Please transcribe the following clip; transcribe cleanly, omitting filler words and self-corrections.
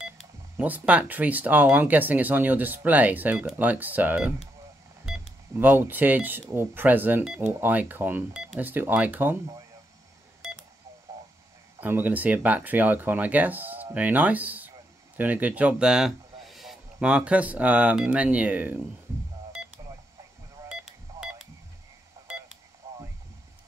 What's battery? Oh, I'm guessing it's on your display. So like so. Voltage or present or icon. Let's do icon. And we're going to see a battery icon, I guess. Very nice. Doing a good job there, Marcus. Menu.